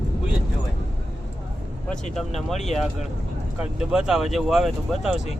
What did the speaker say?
ભૂલી જ જવાય. પછી તમને મળીએ આગળ, કાંઈક બતાવવા જેવું આવે તો બતાવશે.